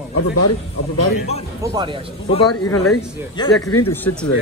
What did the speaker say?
Upper body? Upper body? Full body, actually. Full body, even legs? Yeah. Yeah, because we didn't do shit today.